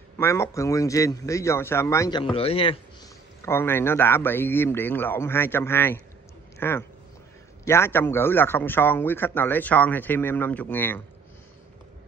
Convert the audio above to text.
Máy móc thì nguyên zin, lý do sao em bán 150 ha. Con này nó đã bị ghim điện lộn 220 ha. Giá 150 là không son, quý khách nào lấy son thì thêm em 50.000.